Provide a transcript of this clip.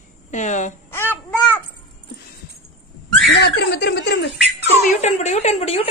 திரும்ப திரும்ப திரும்ப திரும்ப யூட்டன் போடு, யூட்டன் போடு, யூட்டன்.